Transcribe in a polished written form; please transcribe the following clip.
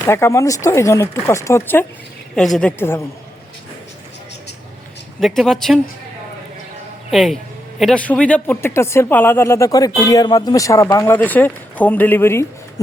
একা মানুষ তো, এই জন্য একটু কষ্ট হচ্ছে। এই যে দেখতে থাকুন, দেখতে পাচ্ছেন? এই এটার সুবিধা, প্রত্যেকটা সেলফ আলাদা আলাদা করে কুরিয়ার মাধ্যমে সারা বাংলাদেশে হোম ডেলিভারি।